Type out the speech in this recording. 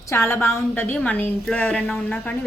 చాలా బాగుంటుంది. మన ఇంట్లో ఎవరైనా ఉన్నా కానీ.